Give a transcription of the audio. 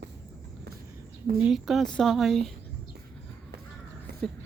นี่ก็ซอย